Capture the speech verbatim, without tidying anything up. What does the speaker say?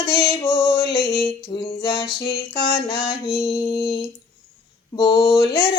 राधे बोल, इथून जाशील का नाही? बोल.